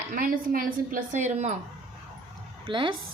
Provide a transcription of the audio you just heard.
Minus மைனஸும் plus ஆயிருமா? Plus.